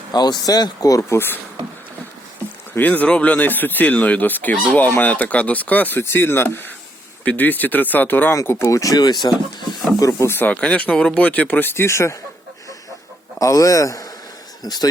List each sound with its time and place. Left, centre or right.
0.1 s speech: left
2.7 s speech: left
6.0 s speech: left
8.6 s speech: left
10.0 s a man's voice: left
10.2 s speech: left
10.5 s speech: centre
11.7 s speech: left
13.4 s a man's voice: left
14.6 s speech: left